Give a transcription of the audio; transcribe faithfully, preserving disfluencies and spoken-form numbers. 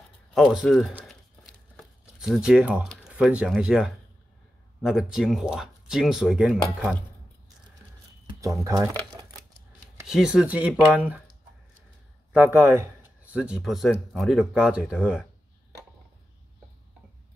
啊，我是直接哈、哦、分享一下那个精华精髓给你们看。转开，稀释剂一般大概十几 percent 哦，你就加者就好了。